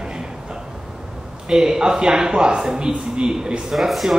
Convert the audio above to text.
E a fianco ha servizi di ristorazione.